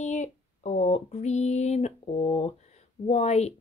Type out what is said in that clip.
Or green or white.